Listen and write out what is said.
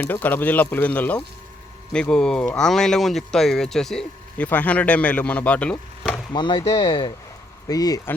కడప జిల్లా పులివెందుల్లో మీకు ఆన్లైన్లో కూడా చిక్కుతాయి. ఇవి వచ్చేసి ఈ 500 ml మన బాటిల్. మొన్న అయితే 1000.